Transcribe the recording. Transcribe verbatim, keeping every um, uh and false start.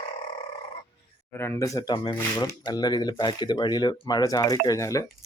രണ്ട് സെറ്റ് അമ്മയും കുഞ്ഞുങ്ങളും നല്ല രീതിയിൽ പാക്ക് ചെയ്ത് വഴിയിൽ മഴ ചാറിക്കഴിഞ്ഞാൽ.